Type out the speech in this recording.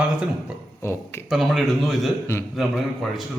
പാകത്തിന് ഉപ്പ്. ഓക്കെ. ഇപ്പം നമ്മൾ ഇടുന്നു ഇത് നമ്മളിങ്ങനെ കുഴച്ചിട്ട്.